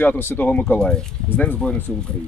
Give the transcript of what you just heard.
Святом Святого Миколая, з Днем Збройних сил України.